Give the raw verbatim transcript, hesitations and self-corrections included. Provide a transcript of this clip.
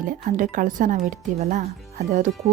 ಅಂದರೆ ಕಳಸ ನಾವು ಇಡ್ತೀವಲ್ಲ, ಅದ್ಯಾವುದು.